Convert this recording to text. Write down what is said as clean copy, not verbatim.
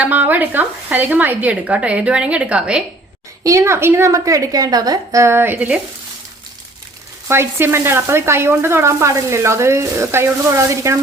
മാവ് എടുക്കാം, അല്ലെങ്കിൽ മൈദ എടുക്കാം കേട്ടോ, ഏത് വേണമെങ്കിൽ എടുക്കാവേ. ഇനി നമുക്ക് എടുക്കേണ്ടത് ഇതിൽ വൈറ്റ് സിമെന്റ് ആണ്. അപ്പോൾ അത് കൈ കൊണ്ട് തൊടാൻ പാടില്ലല്ലോ, അത് കൈ കൊണ്ട് തൊടാതിരിക്കണം.